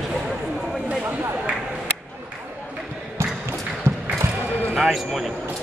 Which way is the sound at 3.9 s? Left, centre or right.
Right.